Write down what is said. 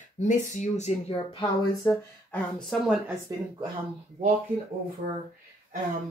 Misusing your powers. Someone has been walking over.